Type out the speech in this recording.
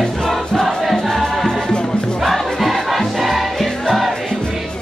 Truth of the land. God will never share His glory with.